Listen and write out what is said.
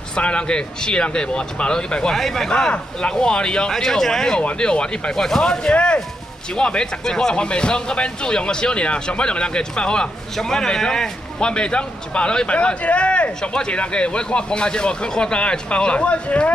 三个人客，四个人客无啊，100落100块。 100块。六碗二哦，6碗6碗6碗100块。一碗买10几块番麦汤，阁免煮用的少尔，上尾两个人客100块啦。上尾两个，番麦汤100落100块。上尾一个人客，有咧看澎海节目，看大爱100块啦。